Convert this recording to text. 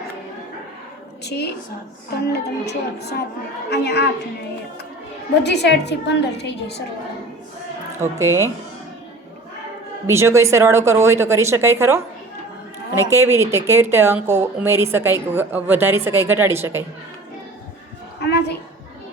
પછી 3 ને તમે 6, 7 ને અહીંયા 8 ને 1, બધી સાઈડથી 15 થઈ જાય સરવાળો. ઓકે, બીજો કોઈ સરવાળો કરવો હોય તો કરી શકાય ખરો? અને કેવી રીતે અંકો ઉમેરી શકાય, વધારી શકાય, ઘટાડી શકાય? આમાંથી.